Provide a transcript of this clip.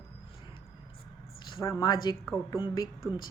सामाजिक, कौटुंबिक तुमची.